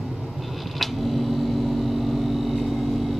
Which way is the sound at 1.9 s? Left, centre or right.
Centre.